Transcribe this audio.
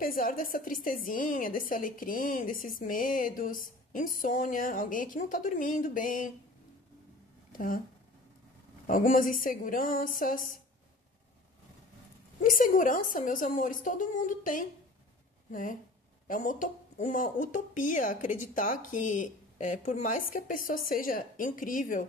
Apesar dessa tristezinha, desse alecrim, desses medos, insônia, alguém aqui não tá dormindo bem, tá? Algumas inseguranças. Insegurança, meus amores, todo mundo tem, né? É uma utopia acreditar que, por mais que a pessoa seja incrível,